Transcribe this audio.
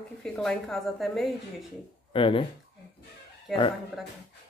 Que fica lá em casa até meio-dia, Chico. É, né? Que era pra vir pra cá.